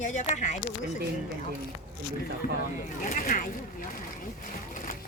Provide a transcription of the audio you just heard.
ดี๋ยวก็หายลูกรู้สึก เป็นดินเป็นดินเป็นดินสอพอง เดี๋ยวก็หายลูกเดี๋ยวหาย